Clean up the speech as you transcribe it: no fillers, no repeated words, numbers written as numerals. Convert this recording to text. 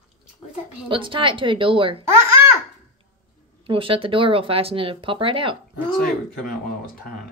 What's that pin? Let's tie it to a door. Uh-uh! We'll shut the door real fast and it'll pop right out. I'd say it would come out while I was tying it.